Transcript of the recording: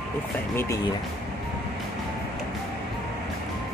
นิสัยไม่ดีนะ